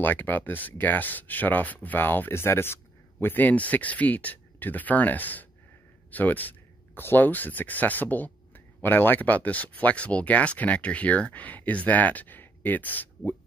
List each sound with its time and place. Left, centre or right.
0.0 s a man's voice: left